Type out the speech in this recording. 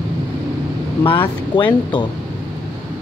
Math Kwento.